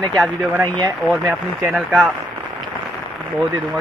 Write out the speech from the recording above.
क्या वीडियो बनाई है और मैं अपनी चैनल का वो दे दूंगा।